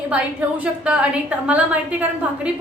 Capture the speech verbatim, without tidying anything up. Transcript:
बाई ठेवू शकता. आणि त- मला माहिती आहे, कारण भाकरी.